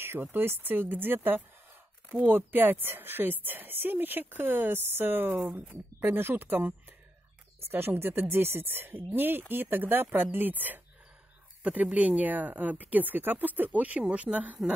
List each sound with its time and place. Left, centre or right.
0.0 s a woman's voice: right
5.7 s a woman's voice: right